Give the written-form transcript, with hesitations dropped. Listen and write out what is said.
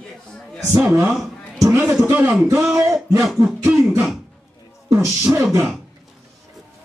Sawa, tunaweza tukawa ngao ya kukinga ushoga.